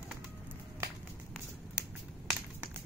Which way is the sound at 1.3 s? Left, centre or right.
Centre.